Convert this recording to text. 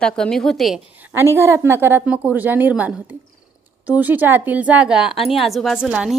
कमी होते आणि घरात नकारात्मक ऊर्जा निर्माण होते. तुळशीच्या आतील जागा आणि आजूबाजूला.